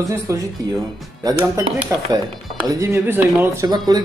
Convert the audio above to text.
Hrozně složitý, jo. Já dělám tak dvě kafe a lidi, mě by zajímalo třeba, kolik.